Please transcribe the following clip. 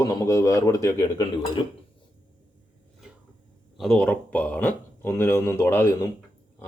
നമുക്കത് വേർപെടുത്തിയൊക്കെ എടുക്കേണ്ടി വരും, അത് ഉറപ്പാണ്. ഒന്നിനൊന്നും തൊടാതെ ഒന്നും.